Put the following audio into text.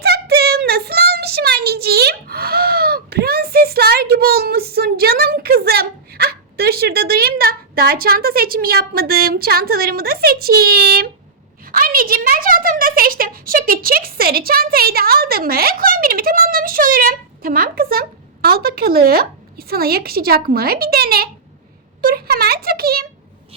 Taktım. Nasıl almışım anneciğim? Prensesler gibi olmuşsun canım kızım. Ah, dur şurada durayım da daha çanta seçimi yapmadım. Çantalarımı da seçeyim. Anneciğim, ben çantamı da seçtim. Şu küçük sarı çantayı da aldım mı kombinimi tamamlamış olurum. Tamam kızım. Al bakalım. Sana yakışacak mı bir dene. Dur hemen takayım.